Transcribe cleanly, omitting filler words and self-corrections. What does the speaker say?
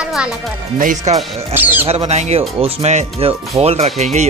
वाला घर। नहीं, इसका ऐसा घर बनाएंगे, उसमें हॉल रखेंगे।